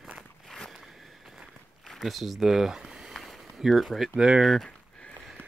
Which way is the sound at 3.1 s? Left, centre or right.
Centre.